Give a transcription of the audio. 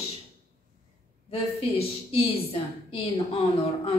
The fish is in, on or.